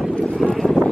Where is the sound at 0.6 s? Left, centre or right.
Left.